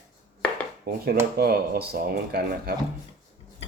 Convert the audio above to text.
ผงชูรสก็เอา2เหมือนกันนะครับ